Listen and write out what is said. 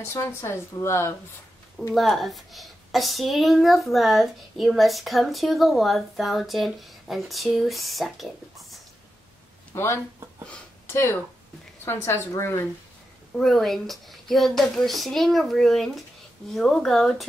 This one says love. Love. A seeding of love, you must come to the love fountain in 2 seconds. 1, 2. This one says ruin. Ruined. You're the proceeding of ruined. You'll go to